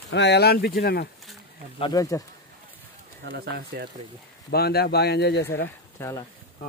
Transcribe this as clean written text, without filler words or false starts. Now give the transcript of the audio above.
అన్న ఎలా అనిపించింది అన్న అడ్వెంచర్? చాలా సాహసయాత్ర ఇది. బాగుందా? బాగా ఎంజాయ్ చేశారా? చాలా.